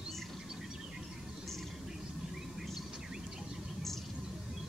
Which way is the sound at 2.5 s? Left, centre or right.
Centre.